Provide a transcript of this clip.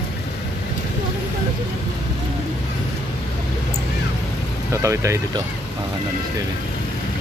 Tatawid tayo dito, mga Kanonis TV.